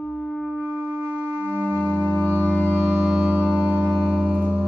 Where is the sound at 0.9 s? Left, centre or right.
Right.